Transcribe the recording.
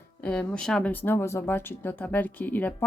Musiałabym znowu zobaczyć do tabelki, ile.